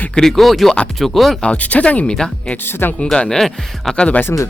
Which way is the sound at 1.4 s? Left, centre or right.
Left.